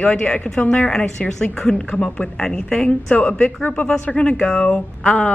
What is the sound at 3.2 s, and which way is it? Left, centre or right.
Speech, left.